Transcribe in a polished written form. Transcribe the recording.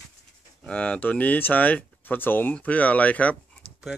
ตัวนี้ใช้ผสมเพื่ออะไรครับ เพื่อ